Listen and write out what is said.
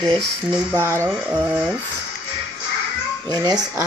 This new bottle of NSI.